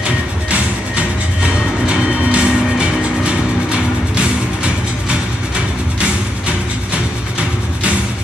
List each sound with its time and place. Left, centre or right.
1.9 s music: centre